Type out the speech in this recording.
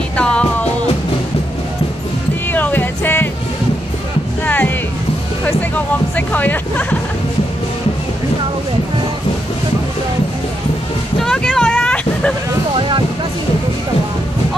到呢個老爺車，真係佢識我，我唔識佢啊！老爺車，仲有幾耐啊？好耐啊！而家先嚟到呢度啊！